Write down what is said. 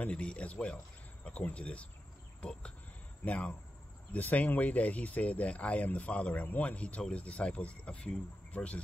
Trinity as well, according to this book. Now, the same way that he said that I am the Father and one, he told his disciples a few verses.